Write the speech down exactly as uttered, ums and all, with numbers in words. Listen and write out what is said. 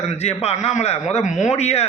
இருந்துச்சு. எப்போ அண்ணாமலை முத மோடியை.